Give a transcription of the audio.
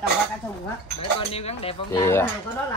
Để coi nêu gắn đẹp không? Thì.